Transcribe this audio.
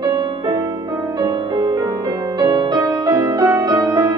(no speech)